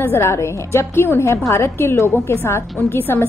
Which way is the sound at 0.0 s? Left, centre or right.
Left.